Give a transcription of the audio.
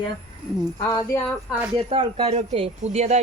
ആദ്യത്തെ ആൾക്കാരൊക്കെ പുതിയതായി.